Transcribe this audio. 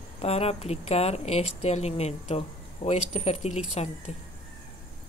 Para aplicar este alimento o este fertilizante.